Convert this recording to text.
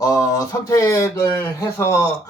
선택을 해서.